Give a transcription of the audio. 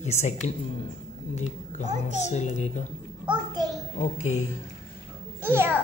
ये सेकंड ये कहाँ से लगेगा? ओके।